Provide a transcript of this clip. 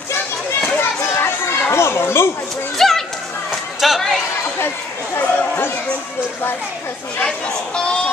Come on, Lauren, move. Top. Because it'll have the room for those lights pressing.